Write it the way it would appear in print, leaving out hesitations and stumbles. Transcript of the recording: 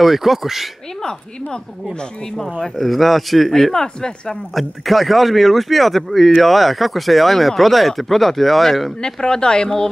Evo i kokoši. Ima kokošiju, ima. Znači, Pa ima sve samo. A kaži mi, jel uspijate jaja, kako se jajima, prodajete jaja? Ne prodajemo.